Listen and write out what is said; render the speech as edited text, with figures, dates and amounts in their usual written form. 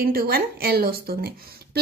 Into 1 L వస్తుంది.